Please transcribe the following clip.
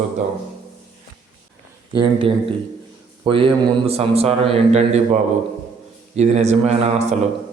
చూద్దాం. ఏంటేంటి పోయే ముందు సంసారం ఏంటండి బాబు, ఇది నిజమేనా అసలు?